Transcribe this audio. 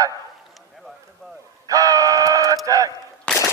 Contact.